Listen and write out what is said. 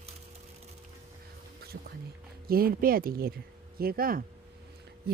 부족하네. 얘를 빼야 돼, 얘를. 얘가.